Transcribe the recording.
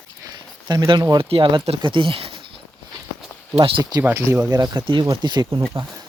तर मित्रांनो, वरती आला तर कधी प्लास्टिकची बाटली वगैरे कधी वरती फेकू नका.